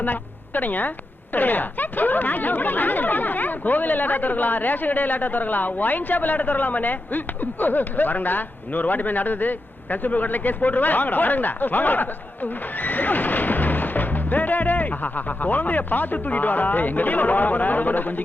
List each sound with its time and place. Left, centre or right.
0.0 s speech: left